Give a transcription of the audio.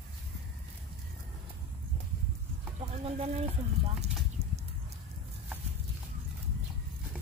Napakaganda na ni Simba.